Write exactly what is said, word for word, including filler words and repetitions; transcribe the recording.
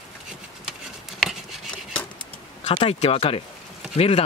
硬いってわかる。ウェルダン。